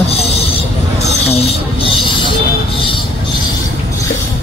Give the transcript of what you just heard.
Ay.